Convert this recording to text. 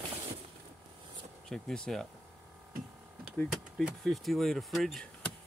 Check this out. Big, big 50 litre fridge.